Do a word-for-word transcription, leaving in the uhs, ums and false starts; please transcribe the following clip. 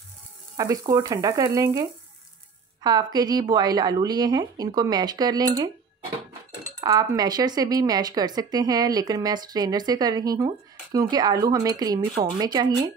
अब इसको ठंडा कर लेंगे। हाफ के जी बॉयल आलू लिए हैं, इनको मैश कर लेंगे। आप मैशर से भी मैश कर सकते हैं, लेकिन मैं स्ट्रेनर से कर रही हूँ क्योंकि आलू हमें क्रीमी फॉर्म में चाहिए।